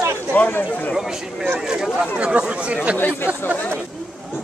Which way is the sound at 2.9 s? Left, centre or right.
Left.